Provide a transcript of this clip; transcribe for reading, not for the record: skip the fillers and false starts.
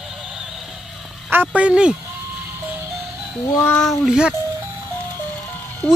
Apa ini? Wow, lihat.